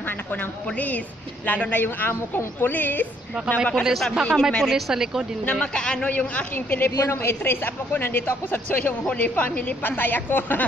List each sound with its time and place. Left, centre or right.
0.7 s a woman's voice: left
3.8 s a man's voice: centre
4.7 s speech: centre
5.4 s a woman's voice: centre
6.5 s a woman's voice: left